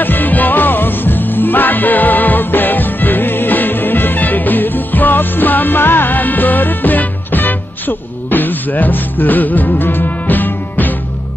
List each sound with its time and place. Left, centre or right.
0.0 s music: left